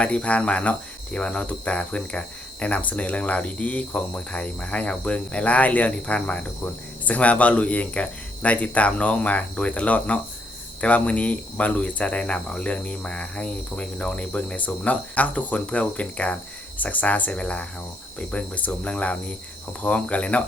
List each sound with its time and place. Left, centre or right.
0.0 s speech: left
17.3 s speech: left